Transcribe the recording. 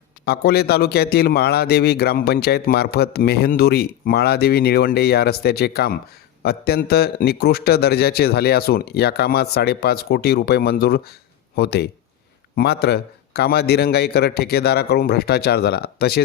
अकोले तालुक्यातील म्हाळादेवी ग्रामपंचायतमार्फत मेहेंदुरी माळादेवी निळवंडे या रस्त्याचे काम अत्यंत निकृष्ट दर्जाचे झाले असून या कामात 5.5 कोटी रुपये मंजूर होते. मात्र कामात दिरंगाई करत ठेकेदाराकडून भ्रष्टाचार झाला. तसेच.